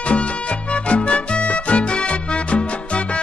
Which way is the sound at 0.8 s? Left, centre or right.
Left.